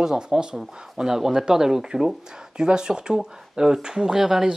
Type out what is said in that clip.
En France, on a peur d'aller au culot. Tu vas surtout t'ouvrir vers les